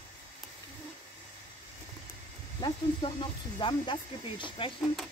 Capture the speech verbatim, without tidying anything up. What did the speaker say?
Lasst uns doch noch zusammen das Gebet sprechen,